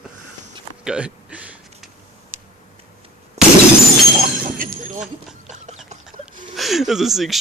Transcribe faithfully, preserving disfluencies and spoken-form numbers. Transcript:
Go. Fucking dead on. There's a sick.